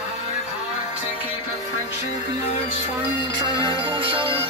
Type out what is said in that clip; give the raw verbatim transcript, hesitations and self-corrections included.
Hard to keep a friendship, life's one trouble.